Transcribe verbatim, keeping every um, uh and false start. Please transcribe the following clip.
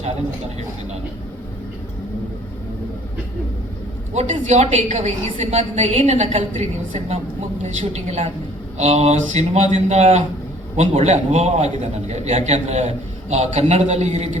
Challenge ಅಂತಾನೆ ಹೇಳ್ತೀನಿ ನಾನು. What is your take away? ಈ ಸಿನಿಮಾದಿಂದ ಏನನ್ನ ಕಲ್ತ್ರಿ ನೀವು ಸಿನಿಮಾ ಮುಗ್ದ ಶೂಟಿಂಗ್ ಎಲ್ಲ ಆದ್ಮೇಲೆ? ಆ, ಸಿನಿಮಾದಿಂದ ಒಂದು ಒಳ್ಳೆ ಅನುಭವ ಆಗಿದೆ ನನಗೆ. ಯಾಕೆ ಅಂದ್ರೆ ಆ, ಕನ್ನಡದಲ್ಲಿ ಈ ರೀತಿ.